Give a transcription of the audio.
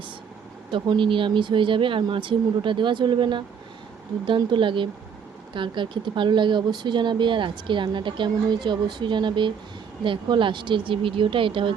তখনই নিরামিষ হয়ে যাবে। আর মাছের মুড়োটা দেওয়া চলবে না, দুর্দান্ত লাগে। কার কার খেতে ভালো লাগে অবশ্যই জানাবে। আর আজকে রান্নাটা কেমন হয়েছে অবশ্যই জানাবে। দেখো লাস্টের যে ভিডিওটা, এটা হচ্ছে।